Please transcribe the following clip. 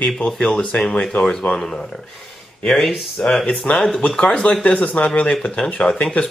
People feel the same way towards one another. Aries, it's not, with cards like this, it's not really a potential. I think this